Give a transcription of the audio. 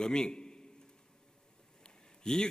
革命。